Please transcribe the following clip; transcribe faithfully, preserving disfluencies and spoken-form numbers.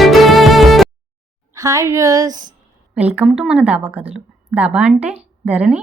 Hi viewers, welcome to మన దాబా కథలు. దాబా అంటే ధరణి.